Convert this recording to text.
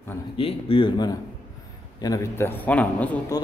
Mana, и bu yer mana yana bitta xonamiz, o'rtoqlar.